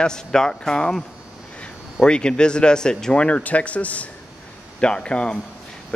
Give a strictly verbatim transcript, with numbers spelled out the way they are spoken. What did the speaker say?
S dot com, or you can visit us at joyner texas dot com.